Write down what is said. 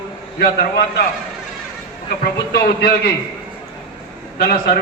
ఇక తర్వాత ఒక ప్రభుత్వ ఉద్యోగి తన.